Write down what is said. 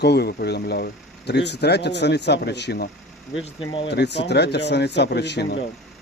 Коли ви повідомляли? 33 це не ця причина. Ви ж знімали на камеру, я 33 це не ця вам все причина. повідомляв.